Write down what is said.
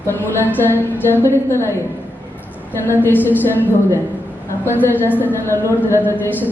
पण मुलांच्या ज्याकडे कला आहे त्यांना ते शिक्षण घेऊ द्या. आपण जर जास्त त्यांना लोड दिला तर ते.